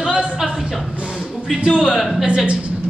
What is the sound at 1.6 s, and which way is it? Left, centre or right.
Speech, right.